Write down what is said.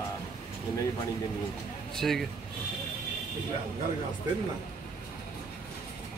नहीं पानी देनी। ठीक है। हल्का हल्का हंसते ना।